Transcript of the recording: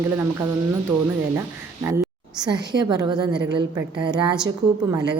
നമുക്കതൊന്നും തോന്നുകയില്ല. നല്ല സഹ്യപർവ്വത നിരകളിൽപ്പെട്ട രാജകൂപ്പ് മല.